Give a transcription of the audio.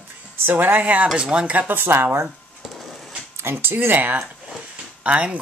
So what I have is 1 cup of flour, and to that, I'm